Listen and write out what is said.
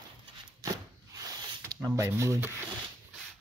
Năm 70.